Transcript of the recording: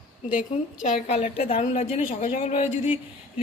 দেখুন চায়ের কালারটা দারুণ লাগছে না? সকাল সকালবেলা যদি।